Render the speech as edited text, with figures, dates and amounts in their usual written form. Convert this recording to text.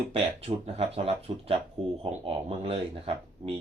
8 ชุดนะครับสำหรับชุดจับคู่ของออกเมืองเลยนะครับมี